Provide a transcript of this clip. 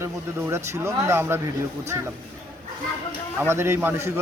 মধ্যে দৌড়াচ্ছিল, কিন্তু আমরা ভিডিও করছিলাম। আমাদের এই মানসিকতা।